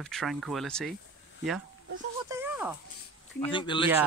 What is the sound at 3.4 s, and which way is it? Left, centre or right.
Speech, centre.